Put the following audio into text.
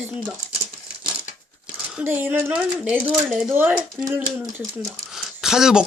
됐습니다. 근데 얘네는 레드월 레드월 블루로 됐습니다. 카드.